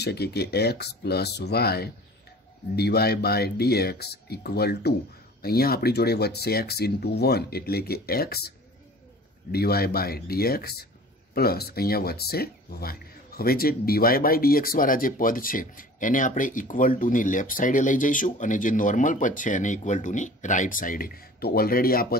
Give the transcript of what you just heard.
શકીએ કે x plus y dy by dx equal to, અહીંયા આપણી જોડે વધશે x into one, એટલે કે x dy by dx plus અહીંયા વધશે વાય. હવે જે DY by dx વાળા જે પદ છે એને આપણે ઇક્વલ ટુની લેફ્ટ સાઈડે લઈ જઈશું અને જે નોર્મલ પદ છે એને ઇક્વલ ટુની રાઈટ સાઈડે. તો ઓલરેડી આ પદ.